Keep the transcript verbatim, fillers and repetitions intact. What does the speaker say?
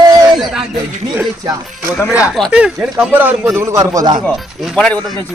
நீ ஜெயிச்சா? ஓ தமிழா, எனக்கு ஐம்பது ரூபா வரப்போகுது, உனக்கு வரப்போதா? உன் பொண்டாட்டி கொடுத்தா.